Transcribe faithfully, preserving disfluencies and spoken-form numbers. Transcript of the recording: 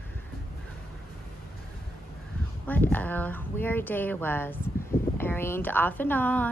What a weird day it was. It rained off and on.